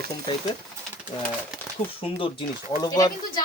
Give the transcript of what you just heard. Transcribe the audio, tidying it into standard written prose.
এরকম টাইপের খুব সুন্দর জিনিস, অল ওভার।